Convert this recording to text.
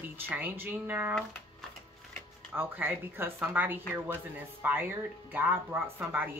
Be changing now. Okay, because somebody here wasn't inspired. God brought somebody